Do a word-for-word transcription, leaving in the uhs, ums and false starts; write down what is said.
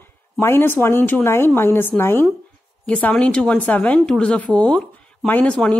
Minus one into nine minus nine. இங்கே seven into one seven, two two four, minus one.